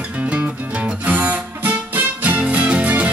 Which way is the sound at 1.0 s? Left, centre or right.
Right.